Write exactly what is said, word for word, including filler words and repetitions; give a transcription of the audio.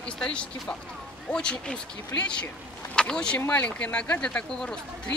Исторический факт. Очень узкие плечи и очень маленькая нога для такого роста.